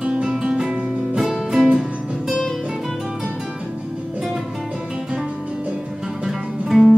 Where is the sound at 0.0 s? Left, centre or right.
Right.